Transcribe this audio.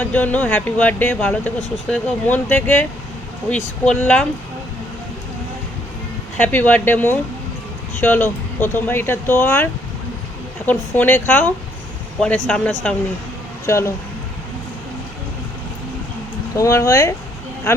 জন্য happy birthday, ভালো থেকো, সুস্থ থেকো, মন থেকে উইশ করলাম। হ্যাপি বার্থডে মৌ। চলো, প্রথম বাড়িটা তোমার, এখন ফোনে খাও, পরে সামনাসামনি। চলো, তোমার হয়ে।